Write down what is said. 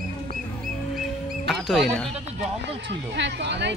থাকতোই না। জঙ্গল ছিল।